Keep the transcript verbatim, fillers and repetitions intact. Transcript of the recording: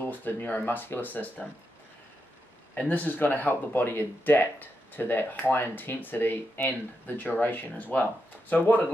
Exhausted neuromuscular system. And this is gonna help the body adapt to that high intensity and the duration as well. So what it